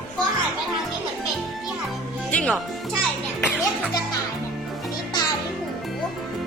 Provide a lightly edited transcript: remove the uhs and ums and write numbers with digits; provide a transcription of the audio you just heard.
พอหันไปทางนี้เหมือนเป็ดที่หันอย่างนี้ จริงเหรอ ใช่เนี่ยอันนี้คือกระต่ายเนี่ย อันนี้ตานี่หู